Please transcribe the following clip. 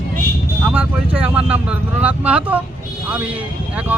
আমার পরিচয়, আমার নাম নরেন্দ্রনাথ মাহাতো। আমি এখন